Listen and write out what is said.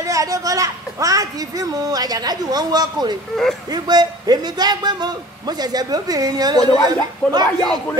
Adékọ́lá, wọ́n á ti fíìmù Àjàkájù, wọ́n ń wọ́ ọkùnrin wípé èmi tó ẹ pé mo ṣẹ̀ṣẹ̀ bí obìnrin ni. Kò lè wá yá ọkùnrin.